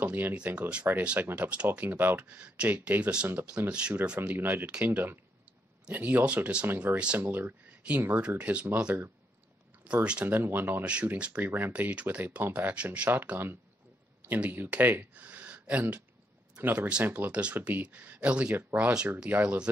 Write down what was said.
On the Anything Goes Friday segment, I was talking about Jake Davison, the Plymouth shooter from the United Kingdom, and he also did something very similar. He murdered his mother first and then went on a shooting spree rampage with a pump-action shotgun in the UK. And another example of this would be Elliot Rodger, the I Love